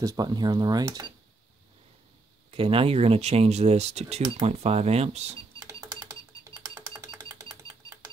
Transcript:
This button here on the right. Okay, now you're going to change this to 2.5 amps.